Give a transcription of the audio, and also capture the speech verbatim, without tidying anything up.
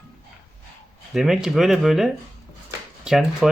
Demek ki böyle böyle kendi tuvalet.